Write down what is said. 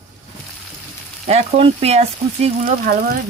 এখন পেঁয়াজ কুচিগুলো ভালোভাবে